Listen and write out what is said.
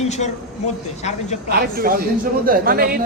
300-র মধ্যে, 350 প্লাস। আরেকটু বেশি। 350-র মধ্যে। মানে।